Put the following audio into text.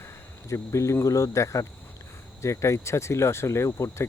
যে বিল্ডিংগুলো দেখার যে একটা ইচ্ছা ছিল আসলে উপর থেকে।